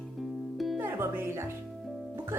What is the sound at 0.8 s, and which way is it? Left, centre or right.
Music, right.